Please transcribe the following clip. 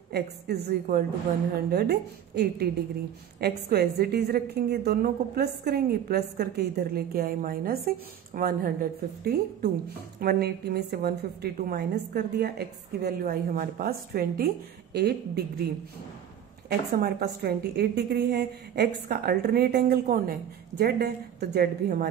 X is equal to 180 degree. X को as it is रखेंगे, दोनों को प्लस करेंगे, प्लस करके इधर लेके आए माइनस 152। 180 में से 152 माइनस कर दिया, x की वैल्यू आई हमारे पास 28 डिग्री। X हमारे पास 28 डिग्री है। X का अल्टरनेट एंगल कौन है, Z है, तो Z भी हमारे।